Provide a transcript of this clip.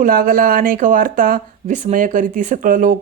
लागला अनेक वार्ता, विस्मय करीती सकळ लोक.